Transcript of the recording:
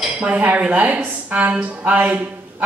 My hairy legs, and I